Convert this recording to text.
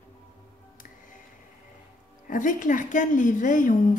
Avec l'arcane l'éveil, on